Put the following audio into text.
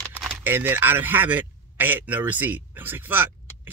And then out of habit, I hit no receipt. I was like, fuck.